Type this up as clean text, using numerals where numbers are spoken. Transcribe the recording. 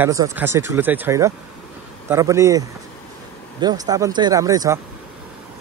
सानो छ, खासै ठुलो चाहिँ छैन, तर पनि व्यवस्थापन चाहिँ राम्रै छ।